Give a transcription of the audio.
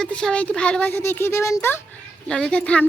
তো সবাই একটু ভালোবাসা দেখিয়ে দেবেন তো। ললিতা থাম।